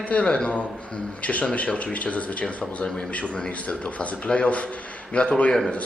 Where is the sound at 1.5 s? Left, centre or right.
Left.